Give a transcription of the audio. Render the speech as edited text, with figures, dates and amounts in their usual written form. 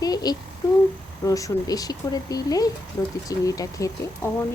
একটু রসুন বেশি করে দিলে লতি চিংড়িটা খেতে অনেক।